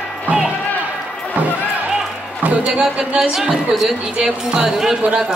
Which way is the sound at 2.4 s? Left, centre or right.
Right.